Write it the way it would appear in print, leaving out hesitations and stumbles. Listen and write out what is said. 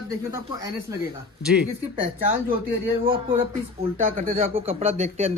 देखिए तो आपको एनएस लगेगा जी। इसकी पहचान जो होती है वो आपको पीस उल्टा करते जब आपको कपड़ा देखते हैं।